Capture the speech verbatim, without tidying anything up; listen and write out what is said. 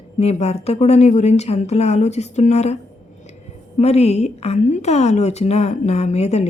నీ భర్త కూడా నీ గురించి అంతలా ఆలోచిస్తున్నారా? మరి అంత ఆలోచన నా మీద.